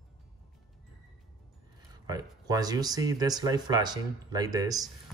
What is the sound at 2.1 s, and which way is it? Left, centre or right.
Speech, centre.